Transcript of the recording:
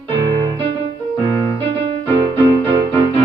(no speech)